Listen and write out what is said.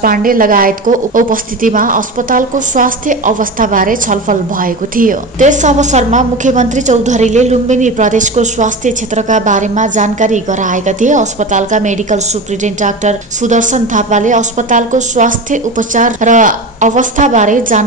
पाण्डे लगायतको उपस्थितिमा अस्पतालको स्वास्थ्य अवस्थाबारे छलफल भएको थियो। त्यस अवसरमा मुख्यमन्त्री चौधरीले लुम्बिनी प्रदेशको स्वास्थ्य क्षेत्रका बारेमा जानकारी गराएका थिए। अस्पतालका medical superintendent doctor Sudarshan थापाले अस्पतालको स्वास्थ्य उपचार र अवस्थाबारे।